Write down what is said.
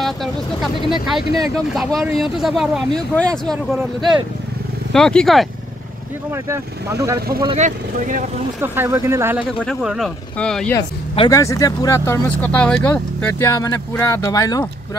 তৰমুজটো কাটি কিনে খাই কিনে একদম যাব আৰু ইহঁতো যাব আৰু আমিও গৈ আছো আৰু ঘৰলৈ দেই। তো কি কয়? কি ক'ম আৰু, এতিয়া মালটো গাড়ীত থ'ব লাগে, থৈ কিনে তৰমুজটো খাই বৈ কিনে লাহে লাহে গৈ থাকোঁ আৰু ন। অঁ য়েছ। আৰু গাইছ, এতিয়া পূৰা তৰমুজ কটা হৈ গ'ল। তো এতিয়া মানে পূৰা দবাই লওঁ পূৰা।